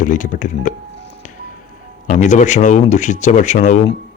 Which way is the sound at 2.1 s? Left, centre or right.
Left.